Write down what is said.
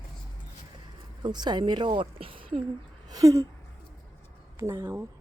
สงสัยไม่รอด หนาว